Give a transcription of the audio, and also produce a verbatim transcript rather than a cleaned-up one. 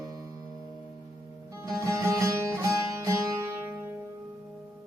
(no speech)